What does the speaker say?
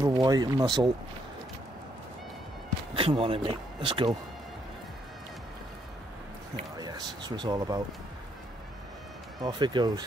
Y muscle. Come on in, mate. Let's go. Oh yes, that's what it's all about. Off it goes.